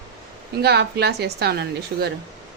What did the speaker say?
ఇంకా half glass వేస్తానండి sugar.